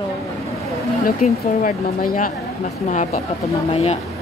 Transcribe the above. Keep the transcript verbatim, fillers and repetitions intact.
Looking forward mamaya. Mas mahaba pa to mamaya.